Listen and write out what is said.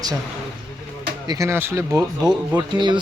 আচ্ছা, এখানে আসলে বোটনি।